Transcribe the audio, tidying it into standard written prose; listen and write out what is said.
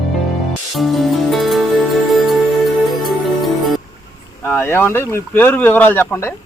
ఏమండి, మీ పేరు వివరాలు చెప్పండి.